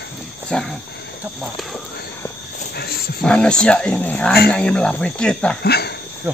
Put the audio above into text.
Jangan. Cepat. Manusia ini hanya ingin melabui kita.